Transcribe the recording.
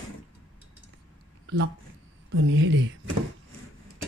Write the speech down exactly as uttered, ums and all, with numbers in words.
ล็อกตัวนี้ให้ดี